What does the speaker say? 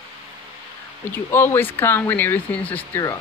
But you always come when everything's stirred up.